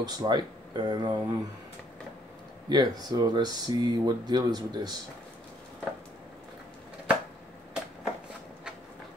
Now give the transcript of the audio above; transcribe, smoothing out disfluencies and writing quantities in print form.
Looks like. And yeah, so let's see what the deal is with this.